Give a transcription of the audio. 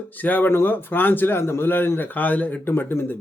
Share பண்ணுங்க. பிரான்ஸில் அந்த முதலாளியின் காதில் எட்டு மட்டும் இந்த.